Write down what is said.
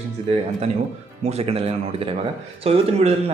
ಇದೆ ಅಂತ ನೀವು 3 ಸೆಕೆಂಡಲ್ಲಿ ನೋಡಿದರೆ ಇವಾಗ. ಸೊ ಇವತ್ತಿನ ವಿಡಿಯೋದಲ್ಲಿ.